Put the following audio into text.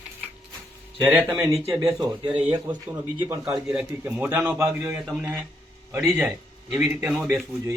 જ્યારે તમે નીચે બેસો ત્યારે એક વસ્તુનો બીજી પણ કાળજી રાખવી કે મોઢાનો ભાગ રહ્યો એ તમને અડી જાય એવી રીતે ન બેસવું જોઈએ.